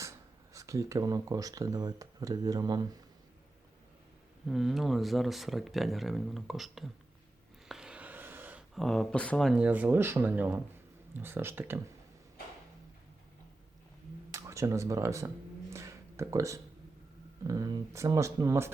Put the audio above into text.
Скільки воно коштує? Давайте перевіримо. Ну, зараз 45 гривень воно коштує. Посилання я залишу на нього, все ж таки. Хоча не збираюся. Так ось. Це.